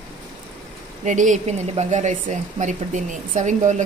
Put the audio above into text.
Ready అయిపోయిందండి bagara rice. మరి ఇప్పుడు దీన్ని సర్వింగ్ బౌల్లో.